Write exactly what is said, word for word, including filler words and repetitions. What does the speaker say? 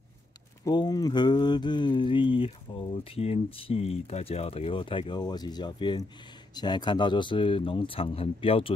风和日丽，好天气。大家好，大家好，大家好，我是小编。现在看到就是农场很标准。